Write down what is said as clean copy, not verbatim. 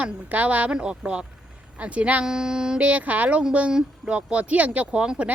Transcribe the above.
นกะว่ามันออกดอก อันสินั่งเดขาลงเบิงดอกปอเทืองเจ้าของพุ่นนะ